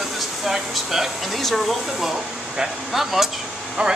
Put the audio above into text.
This is the factory spec, and these are a little bit low. Okay. Not much. All right.